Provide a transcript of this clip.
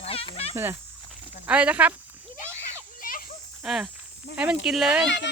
นี่นะ อะไรนะครับ ให้มันกินเลย